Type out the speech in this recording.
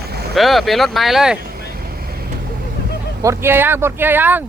เออ เปลี่ยนรถใหม่เลย ปลดเกียร์ยังปลดเกียร์ยัง